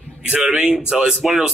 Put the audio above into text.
You see what I mean? So it's one of those